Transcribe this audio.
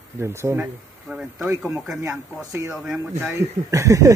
Del sol. Me reventó y como que me han cocido, bien mucha ahí.